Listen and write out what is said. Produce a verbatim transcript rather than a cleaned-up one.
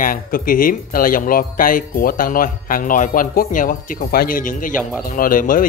Cực kỳ hiếm. Đây là dòng loa cây của Tannoy, hàng nòi của Anh Quốc nha bác, chứ không phải như những cái dòng mà Tannoy đời mới.